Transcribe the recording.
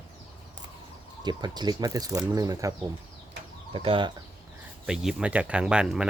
เก็บผักขี้เหล็กมาแต่สวนมื้อนึงนะครับผม แล้วก็ไปหยิบมาจากข้างบ้านมา